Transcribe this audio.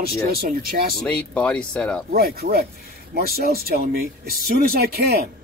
Of stress on your chassis. Late body setup. Right, correct. Marcel's telling me as soon as I can.